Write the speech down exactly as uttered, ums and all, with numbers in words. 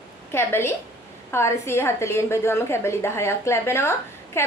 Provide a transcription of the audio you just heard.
කැබලි හාරසිය හතළිහෙන් බෙදුවම කැබලි දහයක් ලැබෙනවා.